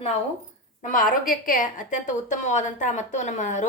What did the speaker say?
ನಾವು ನಮ್ಮ ಆರೋಗ್ಯಕ್ಕೆ ಅತ್ಯಂತ ಉತ್ತಮವಾದಂತಹ ಮತ್ತು ನಮ್ಮ.